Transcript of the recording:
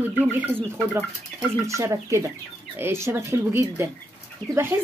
واديهم إيه حزمه خضرة، حزمه شبت كده. الشبت حلو جدا، بتبقى حزمه.